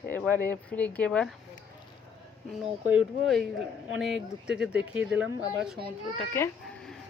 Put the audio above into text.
এবারে ফিরে গিয়ে এবার নৌকোয় উঠবো। এই অনেক দূর থেকে দেখিয়ে দিলাম আবার সমুদ্রটাকে।